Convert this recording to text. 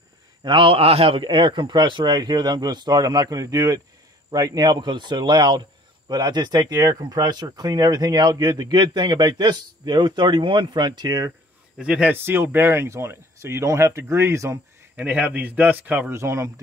And I have an air compressor right here that I'm going to start. I'm not going to do it right now because it's so loud, but I just take the air compressor, clean everything out good. The good thing about this, the 031 Frontier, is it has sealed bearings on it, so you don't have to grease them, and they have these dust covers on them.